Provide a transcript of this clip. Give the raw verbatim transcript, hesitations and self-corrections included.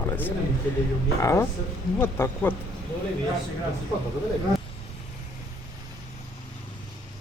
А вот так вот.